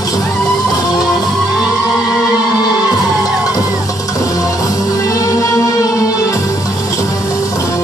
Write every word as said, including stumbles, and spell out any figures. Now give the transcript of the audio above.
(no speech)